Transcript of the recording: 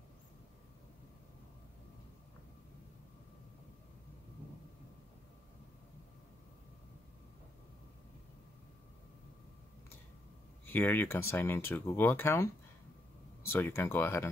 Here you can sign into Google account, so you can go ahead and